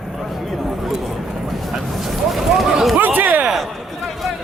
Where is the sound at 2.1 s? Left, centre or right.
Centre.